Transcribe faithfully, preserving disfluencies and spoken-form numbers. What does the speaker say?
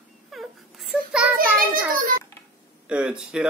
Süper ben. Evet, Hira.